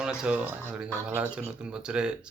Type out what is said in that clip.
কেমন আছো? আশা করি সবাই ভালো আছো। নতুন বছরে।